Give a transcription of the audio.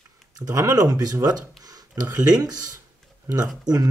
Und da haben wir noch ein bisschen was. Nach links, nach unten.